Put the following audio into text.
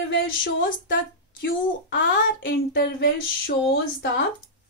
Shows the QR interval shows the